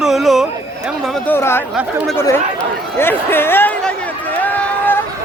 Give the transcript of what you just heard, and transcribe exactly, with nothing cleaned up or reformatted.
হইলো এমন ভাবে দৌড়ায়, লাস্টে মনে করে এই এই লাগে গেছে, এই।